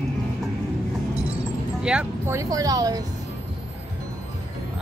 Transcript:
Yep. $44.